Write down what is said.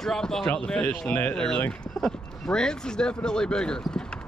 Drop the fish, the net, everything. Brant's is definitely bigger.